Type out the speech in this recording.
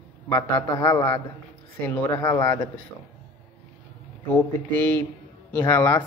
Batata ralada, cenoura ralada, pessoal. Eu optei em ralar a